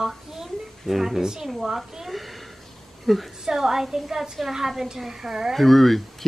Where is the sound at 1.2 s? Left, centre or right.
Right.